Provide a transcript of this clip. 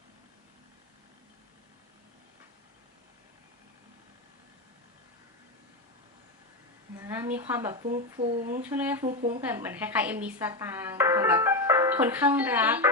นะมีความแบบฟุ้งๆช่วงแรกฟุ้งๆแต่เหมือนคล้ายๆ MV สตางค์ความแบบคนข้างรัก